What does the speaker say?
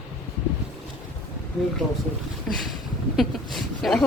Trouser.